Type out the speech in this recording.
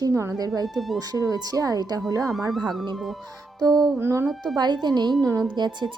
ননদের বাড়িতে বসে রয়েছি, আর এটা হলো আমার ভাগ্নে বউ। তো ননদ তো বাড়িতে নেই, ননদ গেছে।